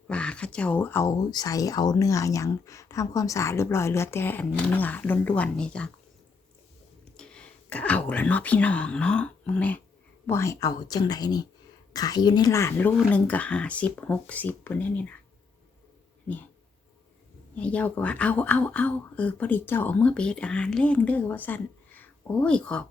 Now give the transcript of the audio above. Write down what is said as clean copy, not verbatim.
ว่าเขาเจ้าเอาไส้เอาเนื้อหยังทำความสะอาดเรียบร้อย เหลือแต่อันเนื้อล้วนๆ นี่จ้ะ ก็เอาละเนาะพี่น้องเนาะ มึงแน่ บ่ให้เอาจั่งใดนี่ ขายอยู่ในร้านโลหนึ่งก็ 50 60 พุ้นแน่นี่นะ เนี่ย ยายเยาก็ว่า เอา เอา เอา เออ พอดีเจ้าเอาเมือไปเฮ็ดอาหารแลงเด้อ ว่าซั่น โอ้ย ขอบ